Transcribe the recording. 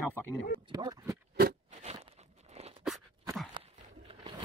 How fucking anyway.